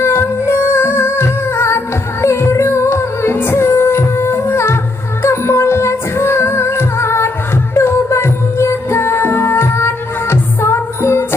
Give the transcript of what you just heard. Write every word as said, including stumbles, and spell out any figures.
ำนาจได้ร่วมเชื่อกมลชาติดูบรรยากาศสด